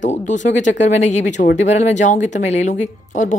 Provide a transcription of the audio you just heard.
तो दूसरों के चक्कर मैंने ये भी छोड़ दी। बहरहाल मैं जाऊँगी तो मैं ले लूँगी। और।